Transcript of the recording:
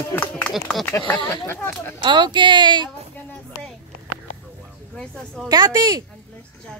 Okay. I was gonna say, grace us all Kathy. And bless.